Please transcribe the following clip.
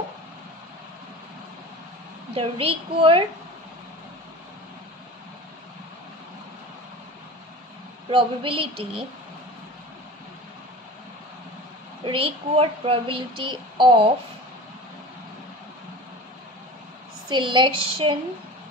The required probability of selection.